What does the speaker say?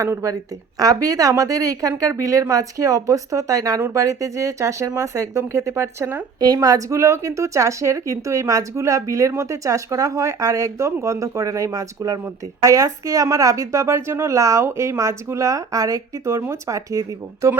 নানুর বাড়িতে। আবিদ আমাদের এইখানকার বিলের মাছ খেয়ে অভ্যস্ত, তাই নানুর বাড়িতে যে চাষের মাছ একদম খেতে পারছে না। এই মাছগুলোও কিন্তু চাষের, কিন্তু এই মাছগুলা বিলের মধ্যে চাষ করা হয় আর একদম গন্ধ করে না এই মাছগুলার মধ্যে। তাই আজকে আমার আবিদ বাবার জন্য লাউ, এই মাছগুলা আর একটি তরমুজ পাঠিয়ে দিব। তোমরা।